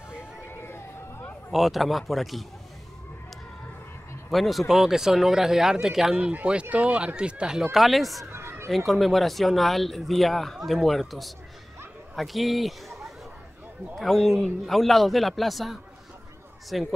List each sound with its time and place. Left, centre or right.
0.6 s a sound: left
1.5 s speech: centre
4.3 s speech: centre
6.1 s speech: right
7.7 s speech: centre
8.3 s a sound: right
8.6 s speech: centre